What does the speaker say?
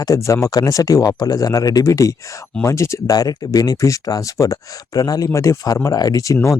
खात्यात जमा करण्यासाठी वापरल्या जाणाऱ्या DBT म्हणजेच direct benefit transfer प्रणालीमध्ये फार्मर IDची नोंद.